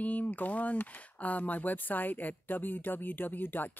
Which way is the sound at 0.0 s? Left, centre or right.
Left.